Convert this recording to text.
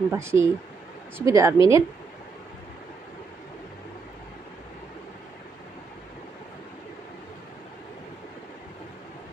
Kumba 1 minit 2 minit.